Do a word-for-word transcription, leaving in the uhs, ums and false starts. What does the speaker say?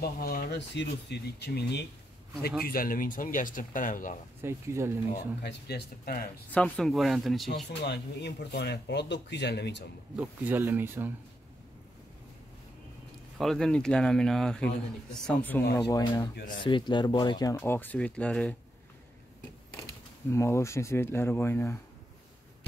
Baholari Sirius deydi ikki minglik sakkiz yuz ellik ming so'm gashtirib beramiz og'a. sakkiz yuz ellik ming so'm. Qaytib gashtirib beramiz. Samsung variantini chek. Samsunglarniki import variant bo'ladi, to'qqiz yuz ellik ming so'm bu. to'qqiz yuz ellik ming so'm. Холодильникlar ham har xil Samsunglar bor ayna. Svetlari bor ekan, oq svetlari, молочный svetlari bor ayna.